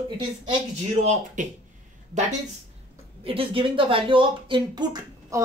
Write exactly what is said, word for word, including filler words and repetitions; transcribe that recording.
It is x zero of t. That is, it is giving the value of input.